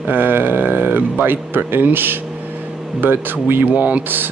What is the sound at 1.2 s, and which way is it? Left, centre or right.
Speech, right.